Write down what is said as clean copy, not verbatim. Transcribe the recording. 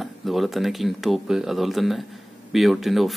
അതുപോലെ തന്നെ king top, അതുപോലെ തന്നെ ബിയോട്ടിന്റെ.